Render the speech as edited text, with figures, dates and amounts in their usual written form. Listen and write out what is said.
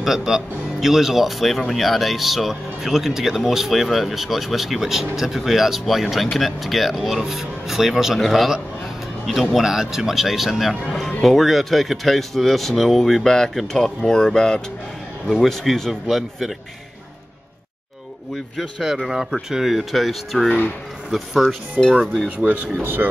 But you lose a lot of flavour when you add ice, so if you're looking to get the most flavour out of your Scotch whisky, which typically that's why you're drinking it, to get a lot of flavours on your palate, you don't want to add too much ice in there. Well, we're going to take a taste of this, and then we'll be back and talk more about the whiskies of Glenfiddich. So we've just had an opportunity to taste through the first four of these whiskeys. So